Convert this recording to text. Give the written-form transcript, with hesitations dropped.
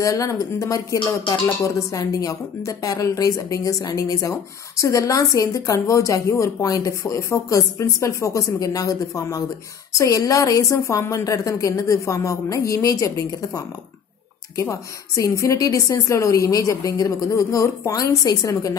இதெல்லாம் நமக்கு இந்த மாதிரி கீழே பேரலாக போகிறது ஸ்லாண்டிங் ஆகும். இந்த பேரல் ரேஸ் அப்படிங்கிறது ஸ்லாண்டிங் ரேஸ் ஆகும். ஸோ இதெல்லாம் சேர்ந்து கன்வர்ஜ் ஆகி ஒரு point focus, principal focus நமக்கு என்ன ஆகுது? ஃபார்ம் ஆகுது. ஸோ எல்லா ரேஸும் ஃபார்ம் பண்ணுற இடத்துல நமக்கு என்னது ஃபார்ம் ஆகும்னா இமேஜ் அப்படிங்கிறது ஃபார்ம் ஆகும். ஓகேவா? ஸோ இன்ஃபினிட்டி டிஸ்டன்ஸில் உள்ள ஒரு இமேஜ் அப்படிங்கிறது நமக்கு வந்து ஒரு பாயிண்ட் சைஸ் நமக்கு என்ன